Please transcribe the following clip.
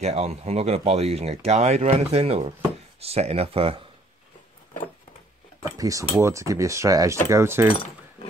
Get on. I'm not going to bother using a guide or anything, or setting up a piece of wood to give me a straight edge to go to.